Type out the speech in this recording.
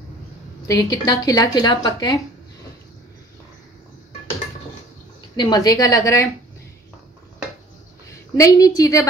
तो ये कितना खिला खिला पका है, कितने मज़े का लग रहा है। नई नई चीज़ें।